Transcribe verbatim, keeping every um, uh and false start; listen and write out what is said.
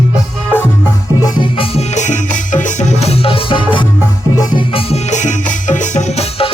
(no speech)